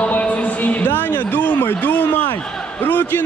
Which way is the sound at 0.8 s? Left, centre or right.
Left.